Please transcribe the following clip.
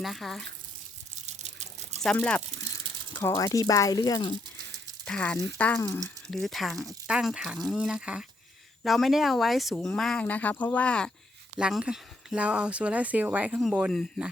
นะคะ สำหรับ ขออธิบายเรื่อง ฐานตั้งหรือถังตั้งถังนี้นะคะ เราไม่ได้เอาไว้สูงมากนะคะ เพราะว่าหลังเราเอาโซลาร์เซลล์ไว้ข้างบนนะ